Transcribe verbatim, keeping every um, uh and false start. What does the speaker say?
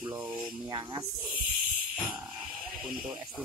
Pulau Miangas. Nah, untuk estimasi.